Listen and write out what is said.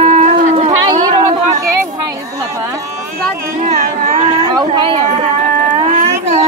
उठाई रोड़ा धो के उठाई तुम। हां, उठाई।